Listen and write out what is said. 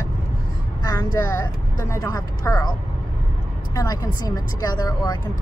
And then I don't have to purl, and I can seam it together, or I can